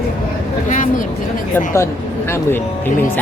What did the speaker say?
50,000ถึง1 เริ่มต้น 50,000 ถึง 100,000